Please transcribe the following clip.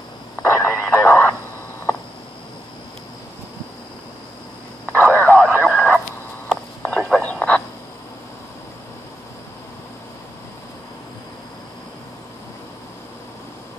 Continue, Dave. Cleared on, Duke. 3 space.